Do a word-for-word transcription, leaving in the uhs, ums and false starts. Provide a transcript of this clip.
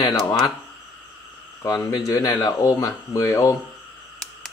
Này là watt, còn bên dưới này là ôm à, mười ôm.